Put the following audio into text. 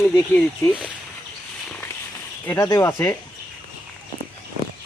আমি দেখিয়ে দিচ্ছি, এটাতেও আছে।